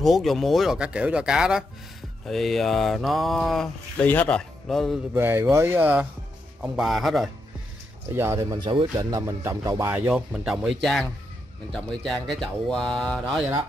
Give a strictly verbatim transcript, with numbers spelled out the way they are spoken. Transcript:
Thuốc vô muối rồi các kiểu cho cá đó thì uh, nó đi hết rồi, nó về với uh, ông bà hết rồi. Bây giờ thì mình sẽ quyết định là mình trồng trầu bà vô, mình trồng y chang, mình trồng y chang cái chậu uh, đó vậy đó.